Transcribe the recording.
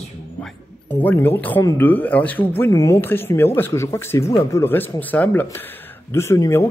Ouais. On voit le numéro 32. Alors, est-ce que vous pouvez nous montrer ce numéro? Parce que je crois que c'est vous un peu le responsable de ce numéro.